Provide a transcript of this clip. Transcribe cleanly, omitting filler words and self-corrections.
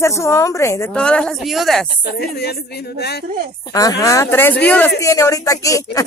Ser su hombre, de todas las viudas. Ajá, tres viudas tiene ahorita aquí.